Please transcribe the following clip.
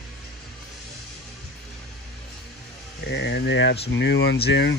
And they have some new ones in.